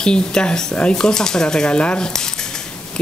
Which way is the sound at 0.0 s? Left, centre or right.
Centre.